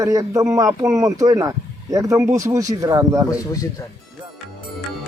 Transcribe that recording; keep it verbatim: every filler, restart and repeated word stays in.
तर एकदम आपण म्हणतोय ना, एकदम भुसभुशीत रान झालंय. भुसभुशीत झाले.